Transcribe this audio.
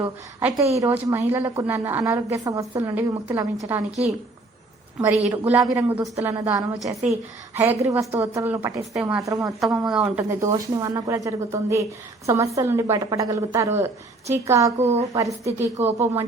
అయితే ఈ రోజు మహిళలకు అనారోగ్య సమస్యల నుండి విముక్తి లభించడానికి మరి గులాబీ రంగు దుస్తులను దానము చేసి హయగ్రీవ స్తోత్రాలను పఠిస్తే మాత్రం ఉత్తమంగా ఉంటుంది. దోష నివారణ కూడా జరుగుతుంది. సమస్యల నుండి బయటపడగలుగుతారు. చికాకు పరిస్థితి, కోపం.